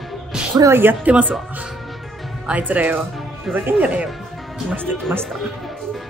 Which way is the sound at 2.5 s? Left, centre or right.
Centre.